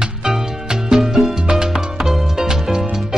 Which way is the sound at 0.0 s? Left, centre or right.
Centre.